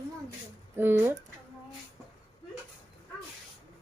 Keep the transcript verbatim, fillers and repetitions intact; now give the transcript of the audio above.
เออ